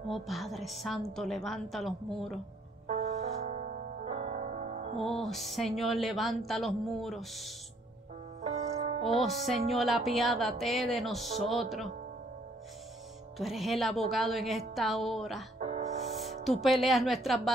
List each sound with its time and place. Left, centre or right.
0.1 s speech: centre
2.9 s music: right
5.2 s speech: centre
8.4 s music: right
9.0 s speech: centre
13.4 s speech: centre
15.6 s music: right
16.2 s music: centre
16.6 s speech: centre